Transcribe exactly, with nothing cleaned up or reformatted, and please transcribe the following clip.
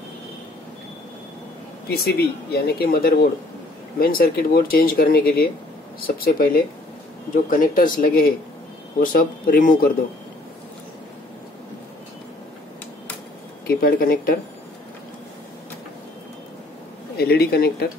P C B यानी कि motherboard, main circuit board change करने के लिए सबसे पहले जो कनेक्टर्स लगे हैं वो सब रिमूव कर दो। Keypad connector, L E D connector.